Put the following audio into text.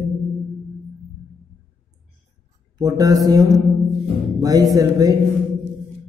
Potassium bisulphate.